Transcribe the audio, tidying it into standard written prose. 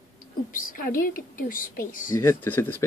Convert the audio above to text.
Oops, how do you do space? You just hit the space.